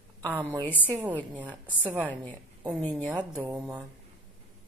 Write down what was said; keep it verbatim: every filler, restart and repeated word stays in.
А мы сегодня с вами у меня дома.